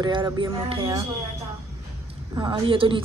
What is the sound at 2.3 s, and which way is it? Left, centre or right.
Speech, centre.